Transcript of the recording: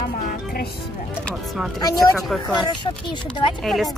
Мама, красиво. Вот, смотрите, Они очень какой класс. Хорошо пишут. Давайте Элис.